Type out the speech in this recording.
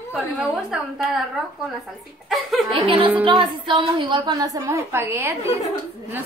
Porque me gusta untar arroz con la salsita. Es que nosotros así somos igual cuando hacemos espaguetis.